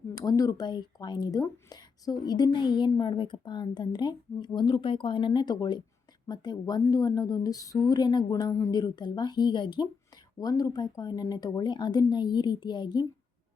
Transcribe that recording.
1 ರೂಪಾಯಿ ಕಾಯಿನ್ ಇದು. ಸೊ ಇದನ್ನು ಏನು ಮಾಡಬೇಕಪ್ಪ ಅಂತಂದರೆ, 1 ರೂಪಾಯಿ ಕಾಯಿನನ್ನೇ ತೊಗೊಳ್ಳಿ. ಮತ್ತು ಒಂದು ಅನ್ನೋದೊಂದು ಸೂರ್ಯನ ಗುಣ ಹೊಂದಿರುತ್ತಲ್ವ, ಹೀಗಾಗಿ 1 ರೂಪಾಯಿ ಕಾಯಿನನ್ನೇ ತೊಗೊಳ್ಳಿ. ಅದನ್ನು ಈ ರೀತಿಯಾಗಿ.